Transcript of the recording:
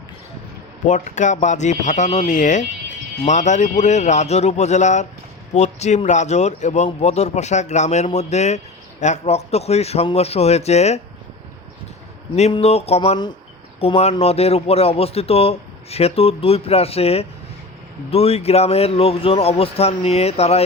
পটকা বাজি ফাটানো নিয়ে মাদারীপুরের রাজৈর উপজেলার পশ্চিম রাজৈর এবং বদরপাশা গ্রামের মধ্যে এক রক্তক্ষয়ী সংঘর্ষ হয়েছে। নিম্ন কুমার নদের উপরে অবস্থিত সেতুর দুই পাশে দুই গ্রামের লোকজন অবস্থান নিয়ে তারা।